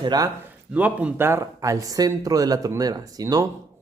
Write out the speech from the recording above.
Será no apuntar al centro de la tronera, sino